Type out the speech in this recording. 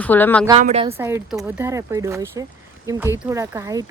ફૂલ એમાં ગામડા સાઈડ તો વધારે પડ્યો હશે, કેમ કે એ થોડાક હાઈટ.